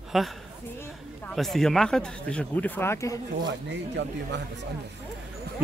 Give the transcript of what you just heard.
Ha, was die hier machen, das ist eine gute Frage. Oh, nee, ich glaube, die machen das anders.